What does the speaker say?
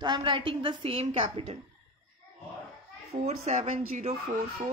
तो I am writing the same capital 47044।